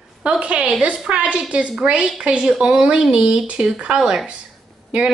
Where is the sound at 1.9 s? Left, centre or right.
Centre.